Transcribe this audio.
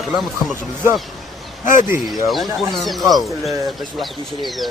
ما تخلص بزاف. هذه هي ويكون نلقاو باش واحد يشري.